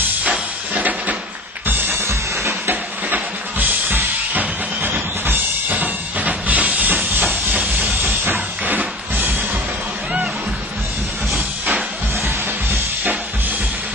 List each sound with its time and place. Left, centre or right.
0.2 s music: right
1.7 s music: right
2.0 s music: right
2.7 s drum kit: right
11.3 s music: right